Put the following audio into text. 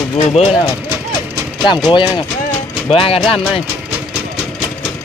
ดูเบอร์นะ 3 โคใช่ไหมครับเบอร์5กับ3ไหม